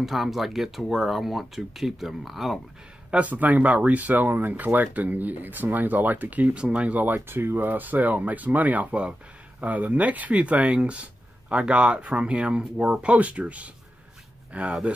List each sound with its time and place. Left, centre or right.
0.0 s speech: centre
3.1 s speech: right
6.3 s speech: right
7.2 s speech: right